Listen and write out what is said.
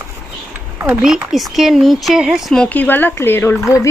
अभी इसके नीचे है स्मोकी वाला क्ले रोल, वो भी।